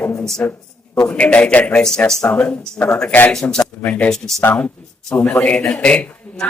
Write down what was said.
ఇంకొకటి diet advice చేస్తాము. తర్వాత కాల్షియం సప్లిమెంటేషన్ ఇస్తాము. సో ఇంకోటి ఏంటంటే